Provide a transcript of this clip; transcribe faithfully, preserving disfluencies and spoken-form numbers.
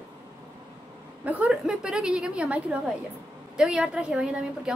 Mejor me espero que llegue mi mamá y que lo haga ella. Tengo que llevar traje de baño también porque